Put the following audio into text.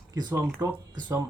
কিছু আম টক, কিছু আম।